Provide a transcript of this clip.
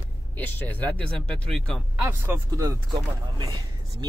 Jeszcze jest radio z MP3, a w schowku dodatkowo mamy.